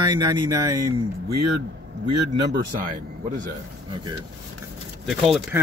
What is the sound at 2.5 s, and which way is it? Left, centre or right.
Speech, right.